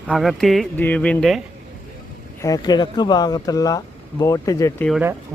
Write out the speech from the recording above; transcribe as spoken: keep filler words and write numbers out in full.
അഗത്തി ദ്വീപിന്റെ കിഴക്ക് ഭാഗത്തുള്ള ബോട്ട് ജെട്ടിയുടെ.